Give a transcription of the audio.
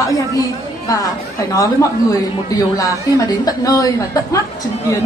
Bão Yagi. Và phải nói với mọi người một điều là khi mà đến tận nơi và tận mắt chứng kiến.